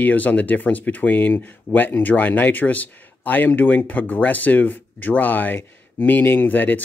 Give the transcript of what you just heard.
Videos on the difference between wet and dry nitrous. I am doing progressive dry, meaning that it's